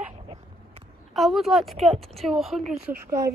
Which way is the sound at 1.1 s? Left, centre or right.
Centre.